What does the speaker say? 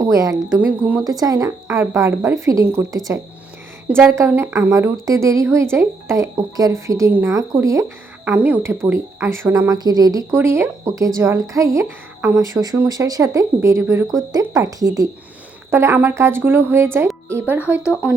ও একদমই ঘুমোতে চায় না আর বারবার ফিডিং করতে চায়, যার কারণে আমার উঠতে দেরি হয়ে যায়। তাই ওকে আর ফিডিং না করিয়ে আমি উঠে পড়ি আর সোনামাকে রেডি করিয়ে ওকে জল খাইয়ে আমার শ্বশুরমশাইয়ের সাথে বেরু বেরু করতে পাঠিয়ে দিই, তাহলে আমার কাজগুলো হয়ে যায়। এবার হয়তো।